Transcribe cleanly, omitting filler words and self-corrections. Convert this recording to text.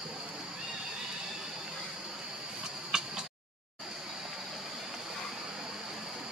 (no speech)